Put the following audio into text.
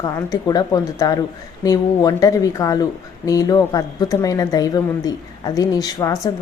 కాంతి కూడా పొందుతారు. నీవు ఒంటరివి కాలు. నీలో ఒక అద్భుతమైన దైవం ఉంది. అది నీ శ్వాస.